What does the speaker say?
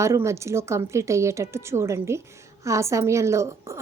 6 మధ్యలో కంప్లీట్ అయ్యేటట్టు చూడండి. ఆ సమయంలో.